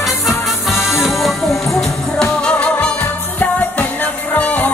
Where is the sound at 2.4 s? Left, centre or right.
Centre.